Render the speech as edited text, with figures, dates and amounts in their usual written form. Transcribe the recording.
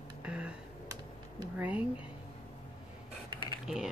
A ring.